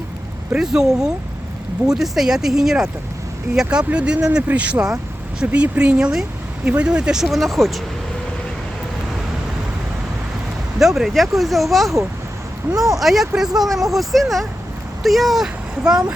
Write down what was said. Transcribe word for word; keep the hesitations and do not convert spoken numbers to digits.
Призову буде стояти генератор. І яка б людина не прийшла, щоб її прийняли і видали те, що вона хоче. Добре, дякую за увагу. Ну, а як призвали мого сина, то я вам.